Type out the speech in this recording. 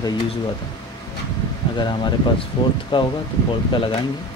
Use हुआ था। अगर हमारे पास फोर्थ का होगा तो फोर्थ का लगाएंगे।